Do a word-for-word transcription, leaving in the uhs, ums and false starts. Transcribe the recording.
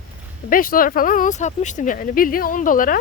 beş dolar falan onu satmıştım yani. Bildiğin on dolara.